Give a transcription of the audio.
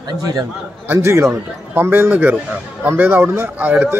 5 kilometre. 5 kilometre പമ്പയിൽ നിന്ന് കയറും. പമ്പയിൽ നിന്ന് അവിടുന്ന് എടുത്ത്.